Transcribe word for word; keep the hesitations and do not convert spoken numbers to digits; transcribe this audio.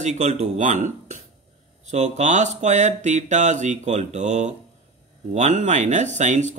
Equal to one. So cos square theta is equal to one minus sin square.